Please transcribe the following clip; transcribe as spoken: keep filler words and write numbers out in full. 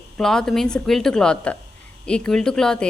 Cloth means quilt cloth. ఈ quilt cloth.